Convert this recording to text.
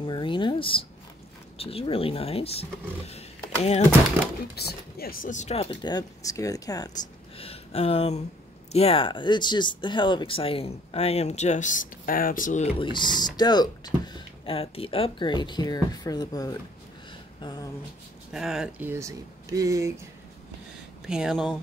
Marinas, which is really nice. And, oops, yes, let's drop it, Deb. Scare the cats. Yeah, it's just the hell of exciting. I am just absolutely stoked at the upgrade here for the boat. That is a big panel.